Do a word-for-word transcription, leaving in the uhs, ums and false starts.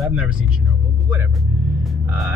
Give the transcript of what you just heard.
I've never seen Chernobyl, but whatever. Uh,